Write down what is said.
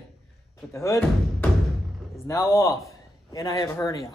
But the hood is now off, and I have a hernia.